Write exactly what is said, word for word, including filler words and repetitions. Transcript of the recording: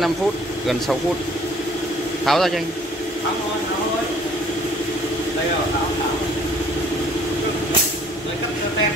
năm phút, gần sáu phút. Tháo ra cho anh. Tháo thôi, tháo thôi. Đây rồi, tháo, tháo. Lấy cắt tem.